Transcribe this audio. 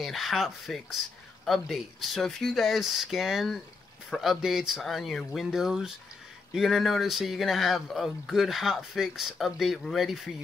Hotfix update. So if you guys scan for updates on your Windows, you're gonna notice that you're gonna have a good hotfix update ready for you.